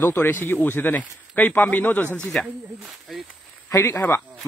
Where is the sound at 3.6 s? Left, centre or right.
Left.